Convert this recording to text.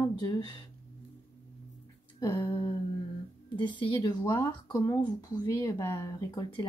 D'essayer de voir comment vous pouvez récolter.